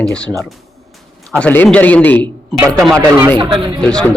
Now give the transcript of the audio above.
చేస్తున్నారు. అసలు ఏం జరిగింది, భర్త మాటలని తెలుసుకుందాం.